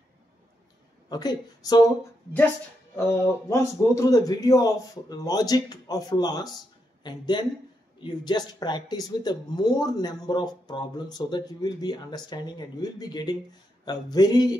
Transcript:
Okay, so just once go through the video of logic of laws, and then you just practice with a more number of problems so that you will be understanding and you will be getting a very